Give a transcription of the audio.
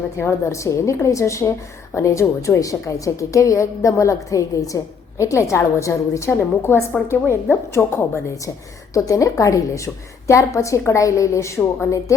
હળદર છે એ નીકળી જશે અને જુઓ, જોઈ શકાય છે કે કેવી એકદમ અલગ થઈ ગઈ છે. એટલે ચાળવો જરૂરી છે અને મુખવાસ પણ કેવો એકદમ ચોખ્ખો બને છે. તો તેને કાઢી લેશું. ત્યાર પછી કડાઈ લઈ લેશું અને તે